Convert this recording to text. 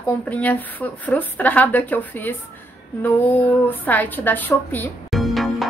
Comprinha frustrada que eu fiz no site da Shopee.